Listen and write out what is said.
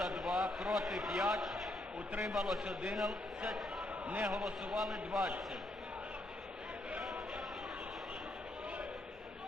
2, проти 5, утрималось 11, не голосували 20.